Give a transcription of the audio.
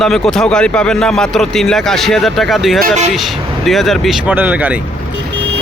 দামে কোথাও গাড়ি পাবেন না, মাত্র 3,80,000 টাকা, 2020 মডেলের গাড়ি।